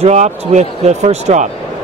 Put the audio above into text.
Dropped with the first drop.